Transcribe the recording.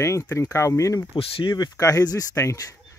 Trincar o mínimo possível e ficar resistente.